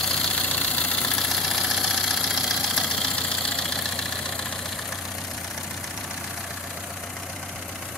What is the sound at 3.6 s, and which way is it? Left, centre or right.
Vehicle, centre.